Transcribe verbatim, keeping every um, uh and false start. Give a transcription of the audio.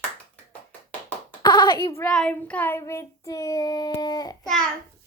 Aa, İbrahim kaybetti. Tamam.